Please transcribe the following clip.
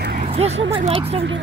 Just so my legs don't get